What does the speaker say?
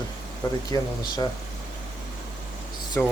Перекинули ще з цього.